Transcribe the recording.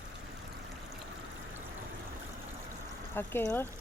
갈게요.